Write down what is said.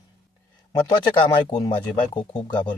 महत्त्वाचे काम ऐकून माझी बायको खूप घाबरली.